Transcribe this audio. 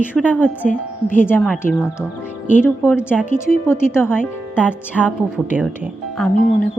শিশুরা হচ্ছে ভেজা মাটির মতো, এর উপর যা কিছুই পতিত হয় তার ছাপও ফুটে ওঠে। আমি মনে।